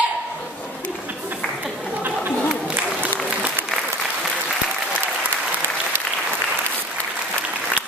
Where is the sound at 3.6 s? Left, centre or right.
Centre.